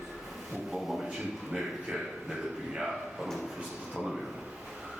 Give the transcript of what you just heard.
Mutlu olmam için ne ülke ne de dünya bana bu fırsatı tanımıyor.